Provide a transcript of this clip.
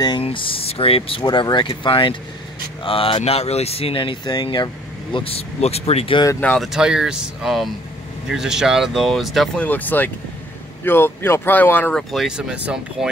Dings, scrapes, whatever I could find. Not really seeing anything. Looks pretty good. Now the tires, here's a shot of those. Definitely looks like you'll probably want to replace them at some point.